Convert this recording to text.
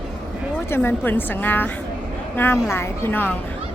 โอ้จะแม่นเพิ่นสง่างามหลายพี่น้อง